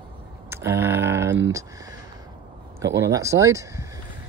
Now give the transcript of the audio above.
And got one on that side.